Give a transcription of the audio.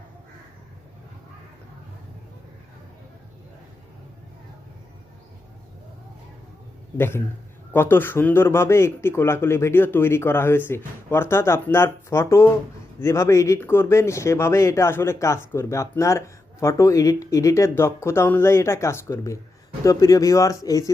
দেখেন কত সুন্দরভাবে একটি কোলাকুলি ভিডিও তৈরি করা হয়েছে। অর্থাৎ আপনার ফটো যেভাবে এডিট করবেন সেভাবে এটা আসলে কাজ করবে। আপনার ফটো এডিটের দক্ষতা অনুযায়ী এটা কাজ করবে। তো প্রিয় ভিউয়ার্স, এই ছিল।